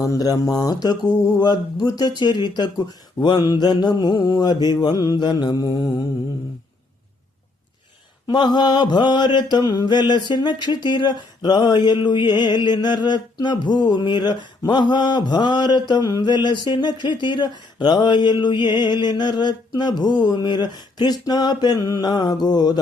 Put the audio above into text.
ఆంధ్రమాతకు అద్భుత చరితకు వందనము అభివందనము. మహాభారతం వెలసిన క్షితిర రాయలు ఏలిన రత్న భూమిర. మహాభారతం వెలసిన క్షితిర రాయలు ఏలిన రత్న భూమిర. కృష్ణా పెన్నా గోదా.